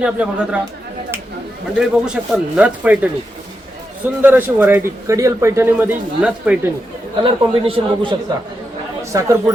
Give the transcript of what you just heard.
आपल्या बघत राहा. मंडळी, बघू शकता नथ पैठणी, सुंदर अशी व्हरायटी, कडियल पैठणीमध्ये नथ पैठणी. कलर कॉम्बिनेशन बघू शकता, साखरपुडा.